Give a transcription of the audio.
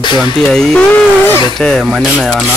Tuambia hii tuletee maneno ya.